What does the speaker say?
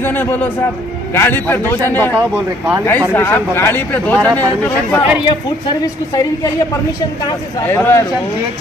जने बोलो साहब, गाड़ी पे दो जने। बताओ बोल रहे, खाली परमिशन। गाड़ी पे दो जने हैं तो सर, ये फूड सर्विस को सर्विंग के लिए परमिशन कहाँ से सर?